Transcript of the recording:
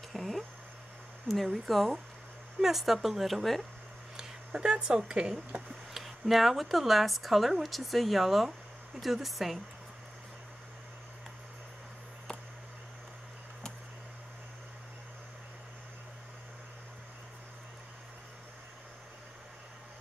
Okay, and there we go. Messed up a little bit, but that's okay. Now with the last color, which is the yellow, we do the same.